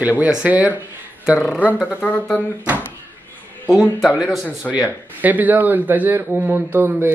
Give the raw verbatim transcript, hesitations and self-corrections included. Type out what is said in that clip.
Que le voy a hacer un tablero sensorial. He pillado del taller un montón de